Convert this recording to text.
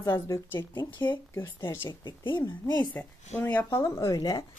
Az az dökecektin ki gösterecektik, değil mi? Neyse, bunu yapalım öyle.